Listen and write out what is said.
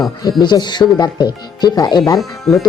বিশেষ সুবিধার্থে ফিফা এবার নতুন।